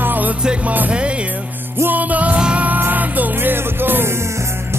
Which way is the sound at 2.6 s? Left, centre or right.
Right.